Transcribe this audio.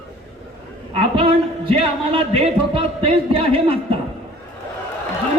आपण जे आम्हाला देत होता तेच द्या हे मागता. जुनं.